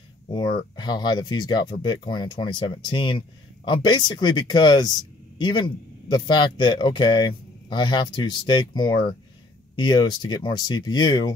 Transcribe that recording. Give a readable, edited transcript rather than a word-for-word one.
or how high the fees got for Bitcoin in 2017. Basically because even the fact that, okay, I have to stake more EOS to get more CPU.